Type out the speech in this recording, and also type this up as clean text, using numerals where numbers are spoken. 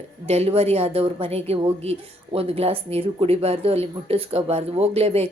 Delivery ಆದವ್ರ ಮನೆಗೆ ಹೋಗಿ ಒಂದು ಗ್ಲಾಸ್ ನೀರು ಕುಡಿಬಾರ್ದು, ಅಲ್ಲಿ ಮುಟ್ಟಿಸ್ಕೋಬಾರ್ದು, ಹೋಗಲೇಬೇಕು.